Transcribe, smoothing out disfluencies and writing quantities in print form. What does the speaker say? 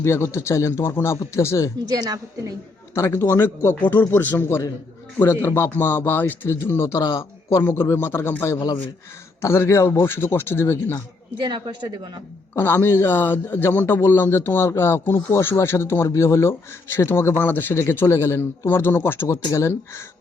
বিয়ে করতে চাইলেন, তোমার কোনো আপত্তি আছে? যে না, আপত্তি নেই। তারা কিন্তু অনেক কঠোর পরিশ্রম করে করে তার বাপ মা বা স্ত্রীর জন্য তারা কর্ম করবে, মাথার ঘাম পায়ে ফেলাবে, তাদেরকে ভবিষ্যতে কষ্ট দেবে কিনা? যে না, কষ্ট দেব না। কারণ আমি যেমনটা বললাম যে তোমার কোনো প্রবাসী ভাইয়ের সাথে তোমার বিয়ে হলো, সে তোমাকে বাংলাদেশে রেখে চলে গেলেন, তোমার জন্য কষ্ট করতে গেলেন।